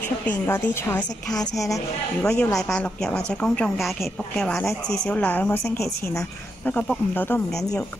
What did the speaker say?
出邊嗰啲彩色卡車呢，如果要禮拜六日或者公眾假期 book 嘅話呢，至少2個星期前啊。不過 book 唔到都唔緊要。